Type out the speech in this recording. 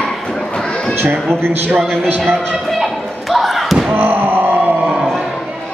The champ looking strong in this match. Oh!